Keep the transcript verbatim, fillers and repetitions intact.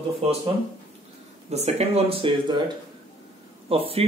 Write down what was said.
The first one. The second one says that a free